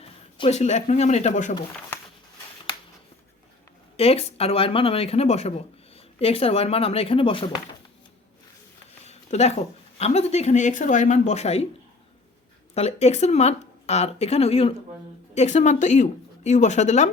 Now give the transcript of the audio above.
করেছিল 1 নংয়ে আমরা এটা বসাবো, এক্স আর ওয়াইয়ের মান আমরা এখানে বসাবো, এক্স আর ওয়াইয়ের মান আমরা এখানে বসাবো। তো দেখো, আমরা যদি এখানে এক্স আর ওয়াইয়ের মান বসাই, তাহলে এক্স এর মান আর এখানে you, x এর মান তো ইউ, ইউ বসা দিলাম।